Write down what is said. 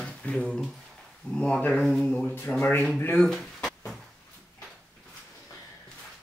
Blue, modern ultramarine blue.